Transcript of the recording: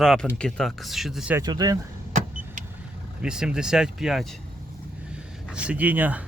Рапинки так, 61, 85. Сидіння.